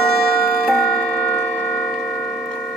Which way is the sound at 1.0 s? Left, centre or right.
Centre.